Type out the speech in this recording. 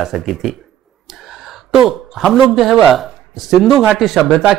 सकी थी। तो हम लोग जो है वह सिंधु घाटी सभ्यता।